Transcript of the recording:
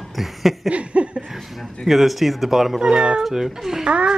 You got those teeth at the bottom of her mouth too.